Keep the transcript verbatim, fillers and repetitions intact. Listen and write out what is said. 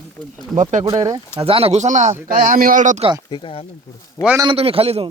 बाप्प्या कुठे रे? हा, जा ना, घुसा ना. काय आम्ही वळडात का? हे काय आलं ना पुढे. वळणार ना तुम्ही खाली जाऊन.